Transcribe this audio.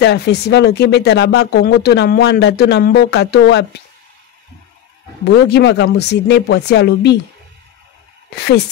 Festival okebeta na Bakongo to na Mwanda to na mboka to wapi. Boyoki makambo Sidney Poitier alobi.